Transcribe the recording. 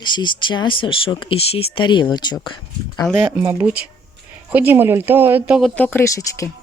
Шість чашок і шість тарілочок. Але, мабуть, ходімо, Льоль, то кришечки.